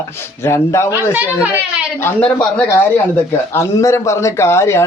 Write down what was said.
രണ്ടാമത് വെച്ച് കഴിഞ്ഞാൽ അന്നേരം പറഞ്ഞ കാര്യമാണ് ഇതൊക്കെ. അന്നേരം പറഞ്ഞ കാര്യമാണ്.